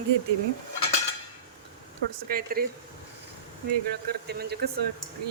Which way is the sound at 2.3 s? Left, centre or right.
Right.